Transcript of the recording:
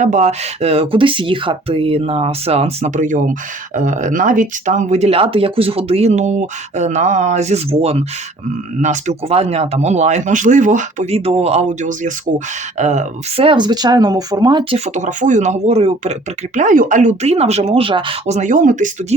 Треба кудись їхати на сеанс, на прийом, навіть там виділяти якусь годину на зізвон, на спілкування там онлайн, можливо, по відео, аудіозв'язку. Все в звичайному форматі, фотографую, наговорюю, прикріпляю, а людина вже може ознайомитись тоді.